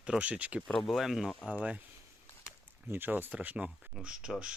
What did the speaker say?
Трошечки проблемно, але нічого страшного. Ну що ж,